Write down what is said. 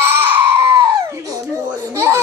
He want more than one.